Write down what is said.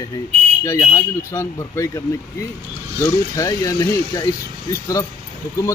हैं। क्या यहाँ भी नुकसान भरपाई करने की ज़रूरत है या नहीं? क्या इस तरफ हुकूमत?